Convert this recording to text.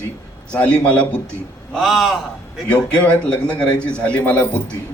झाली मला बुद्धी. योग्य वयात लग्न करायची झाली मला बुद्धी.